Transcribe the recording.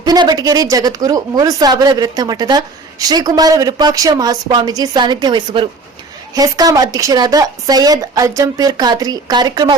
ಉಪ್ಪಿನಬೆಟಗೇರಿ ಜಗದ್ಗುರು 3000 ವಿರಕ್ತ ಮಠದ ಶ್ರೀಕುಮಾರ ವಿರೂಪಾಕ್ಷ ಮಹಾಸ್ವಾಮೀಜಿ ಸಾನ್ನಿಧ್ಯ ವಹಿಸುವರು. ಹೆಸ್ಕಾಂ ಅಧ್ಯಕ್ಷರಾದ ಸೈಯದ್ ಅಜ್ಜಂಪೀರ್ ಖಾದ್ರಿ ಕಾರ್ಯಕ್ರಮ.